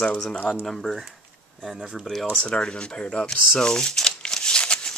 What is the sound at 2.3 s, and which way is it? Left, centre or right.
Speech, left.